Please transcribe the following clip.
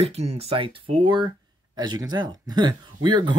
Freaking psyched for, as you can tell. We are going.